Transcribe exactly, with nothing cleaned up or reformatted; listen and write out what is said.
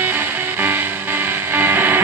(no speech)